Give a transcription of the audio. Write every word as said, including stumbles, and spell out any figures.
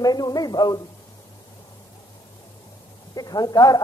مینوں نہیں بھاؤندی۔ اک ہنکار۔